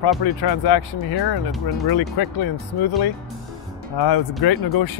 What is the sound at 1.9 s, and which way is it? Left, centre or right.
Speech, left.